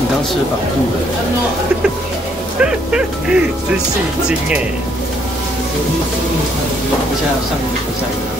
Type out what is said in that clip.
你刚吃饱肚了。是戏精哎。我现在要上一个比赛。